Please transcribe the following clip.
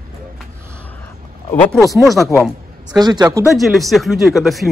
Вопрос можно к вам? Скажите, а куда дели всех людей, когда фильм